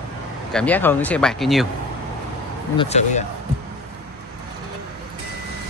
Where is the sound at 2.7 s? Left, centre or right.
Left.